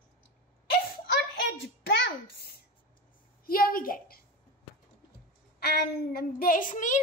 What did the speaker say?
If on edge bounce, here we get. And this means